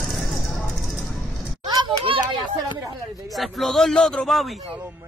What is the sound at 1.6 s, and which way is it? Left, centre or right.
Children playing, right.